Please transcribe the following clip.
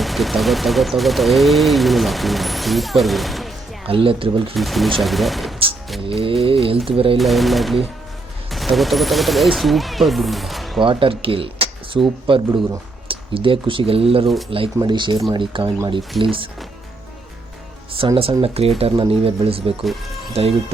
Okay, ತಗೋ ತಗೋ ತಗೋ ತಗೋ. ಏ, ಇವನು ನಾಲ್ಕು, ಇವನು ಸೂಪರ್ ಗುರು. ಅಲ್ಲೇ triple kill finish ಆಗಿದೆ. ಏ, ಹೆಲ್ತ್ ಬೇರೆ ಇಲ್ಲ, ಏನು ಮಾಡಲಿ? ತಗೋ ತಗೋ ತಗೋ ತಗೋ. ಏ, ಸೂಪರ್ ಬಿಡು, quarter kill, super ಬಿಡುಗರು. ಇದೇ ಖುಷಿಗೆಲ್ಲರೂ ಲೈಕ್ ಮಾಡಿ, ಶೇರ್ ಮಾಡಿ, ಕಾಮೆಂಟ್ ಮಾಡಿ ಪ್ಲೀಸ್. ಸಣ್ಣ ಸಣ್ಣ ಕ್ರಿಯೇಟರ್ನ ನೀವೇ ಬೆಳೆಸಬೇಕು ದಯವಿಟ್ಟು.